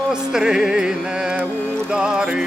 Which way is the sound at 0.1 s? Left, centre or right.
Centre.